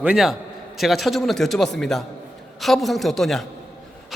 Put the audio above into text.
왜냐? 제가 차주분한테 여쭤봤습니다. 하부 상태 어떠냐?